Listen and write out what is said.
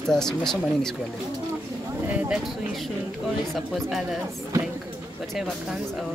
Umesoma nini siku ya leo? That we should always support others, like whatever comes our